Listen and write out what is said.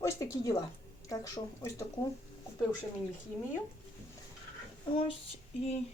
Ось такі діла. Так що ось таку купивши мені хімію. Ось і.